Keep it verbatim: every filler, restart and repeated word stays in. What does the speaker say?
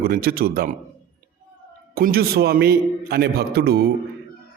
గురించి చూద్దాం. కుంజుస్వామి అనే భక్తుడు.